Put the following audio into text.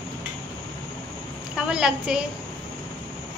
কেমন লাগছে?